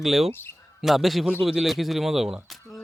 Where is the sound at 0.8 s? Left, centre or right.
Centre.